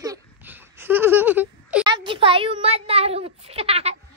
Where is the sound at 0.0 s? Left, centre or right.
Centre.